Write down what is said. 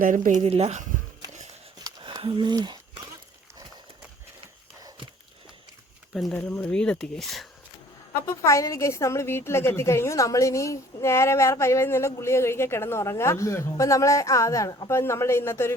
എന്തായാലും പെയ്തില്ല. അമ്മേ. അപ്പം എന്തായാലും നമ്മൾ വീടെത്തി ഗൈസ്. അപ്പോൾ ഫൈനലി ഗൈസ് നമ്മൾ വീട്ടിലൊക്കെ എത്തിക്കഴിഞ്ഞു. നമ്മളിനി നേരെ വേറെ പരിപാടി നല്ല ഗുളിക കഴിക്കാൻ കിടന്നുറങ്ങുക. അപ്പം നമ്മളെ അതാണ്. അപ്പം നമ്മുടെ ഇന്നത്തെ ഒരു